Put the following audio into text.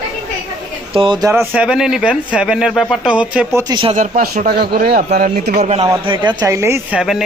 তো যারা 7-এ নেবেন, 7-এর ব্যাপারটা হচ্ছে 25,500 টাকা করে আপনারা নিতে পারবেন আমার থেকে চাইলেই। 7।